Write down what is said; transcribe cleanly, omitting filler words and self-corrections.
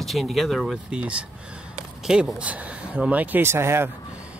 Chained together with these cables. Now, in my case, I have